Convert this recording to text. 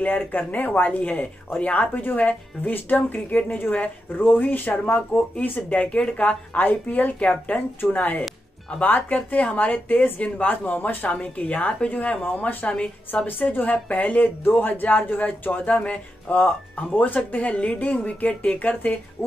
Declare करने वाली है। और यहाँ पे जो है विजडम क्रिकेट ने जो है रोहित शर्मा को इस डेकेड का आईपीएल कैप्टन चुना है। अब बात करते हैं हमारे तेज गेंदबाज मोहम्मद शमी की। यहाँ पे जो है मोहम्मद शमी सबसे जो है पहले 2014 में हम बोल सकते हैं leading wicket taker थे।